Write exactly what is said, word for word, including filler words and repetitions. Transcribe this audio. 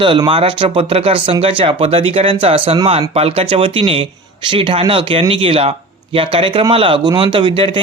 महाराष्ट्र पत्रकार संघाच्या पदाधिकाऱ्यांचा सन्मान पालकाच्या वतीने श्री ठाणक यांनी केला. या कार्यक्रमाला गुणवंत विद्यार्थ्यांनी.